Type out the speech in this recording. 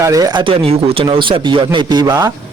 တဲ့ add new ကိုကျွန်တော်တို့ဆက်ပြီးတော့နှိပ်ပေးပါ။